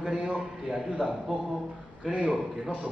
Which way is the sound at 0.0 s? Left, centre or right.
Centre.